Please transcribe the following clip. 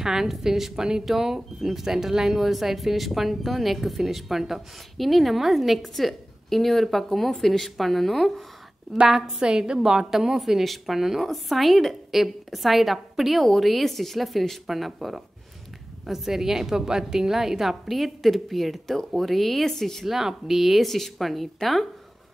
Hand finish பண்ணிட்டோம், centre line ஒரு side finish பண்ணிட்டோம், நெக்கு ஃபினிஷ் பண்ணிட்டோம். இனி நம்ம நெக்ஸ்ட்டு இனி ஒரு பக்கமும் ஃபினிஷ் பண்ணணும். பேக் சைடு பாட்டமும் ஃபினிஷ் பண்ணணும். சைடு அப்படியே ஒரே ஸ்டிச்சில் ஃபினிஷ் பண்ண போகிறோம். சரியா? இப்போ பார்த்தீங்களா, இதை அப்படியே திருப்பி எடுத்து ஒரே ஸ்டிச்சில் அப்படியே ஸ்டிச் பண்ணிட்டா.